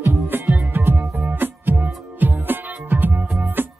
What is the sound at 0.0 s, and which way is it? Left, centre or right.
Music, right.